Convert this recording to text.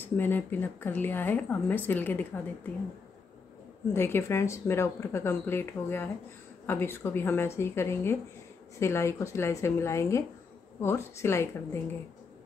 मैंने पिनअप कर लिया है, अब मैं सिल के दिखा देती हूँ। देखिए फ्रेंड्स, मेरा ऊपर का कंप्लीट हो गया है। अब इसको भी हम ऐसे ही करेंगे, सिलाई को सिलाई से मिलाएंगे और सिलाई कर देंगे।